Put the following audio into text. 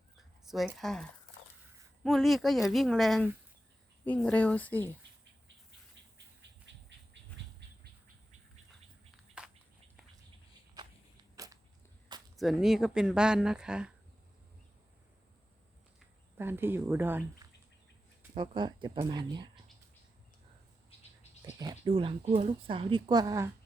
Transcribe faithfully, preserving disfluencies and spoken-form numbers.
สวยค่ะ มูลี่ก็อย่าวิ่งแรง วิ่งเร็วสิ ส่วนนี้ก็เป็นบ้านนะคะ บ้านที่อยู่อุดร แล้วก็จะประมาณเนี้ย ไปแอบดูหลังครัวลูกสาวดีกว่า